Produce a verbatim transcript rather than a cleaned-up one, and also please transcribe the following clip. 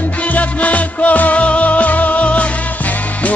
Sentirás mejor.